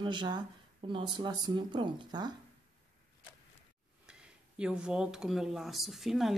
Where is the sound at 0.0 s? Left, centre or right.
Centre.